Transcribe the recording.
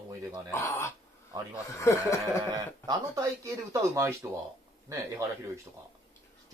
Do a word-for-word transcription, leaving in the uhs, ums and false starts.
思い出がね、あありますね。あの体型で歌うまい人はね、江原啓之とか。